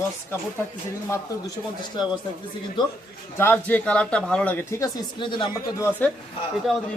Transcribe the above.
গজ কাপড় থাকতেছে কিন্তু মাত্র 250 টাকা গজ থাকতেছে কিন্তু, যার যে কালারটা ভালো লাগে, ঠিক আছে। স্ক্রিনে যে নাম্বারটা দেওয়া আছে এটা আমাদের।